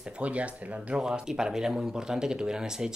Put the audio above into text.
Te follas, te las drogas, y para mí era muy importante que tuvieran ese hecho.